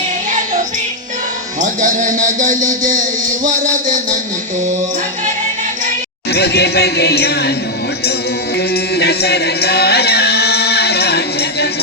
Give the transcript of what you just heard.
ಹಗರಣಗಳಿಗೆ ಇವರದೆ ನಂಟು. ಬಗೆ ಬಗೆಯ ನೋಟು ಸರ್ಕಾರ ರಾಜ್ಯದ.